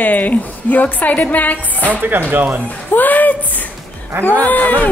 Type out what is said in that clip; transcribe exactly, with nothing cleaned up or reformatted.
You excited, Max? I don't think I'm going. What? I'm not, I'm not.